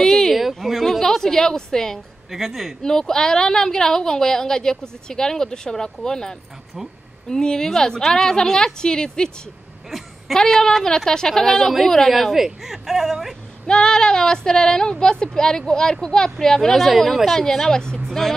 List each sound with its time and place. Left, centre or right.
0.0 s a sound: centre
0.4 s a sound: centre
2.3 s speech: centre
2.8 s a woman's voice: centre
9.8 s a sound: centre
10.3 s a woman's voice: centre
12.1 s speech: centre
13.7 s a woman's voice: centre
16.7 s speech: centre
17.4 s a woman's voice: centre